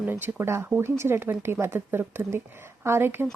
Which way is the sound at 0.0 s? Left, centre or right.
Right.